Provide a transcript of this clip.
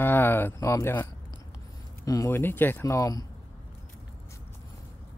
ថ្នមអញ្ចឹងមួយនេះចេះថ្នម។